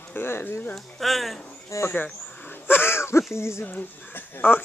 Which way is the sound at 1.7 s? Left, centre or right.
Left.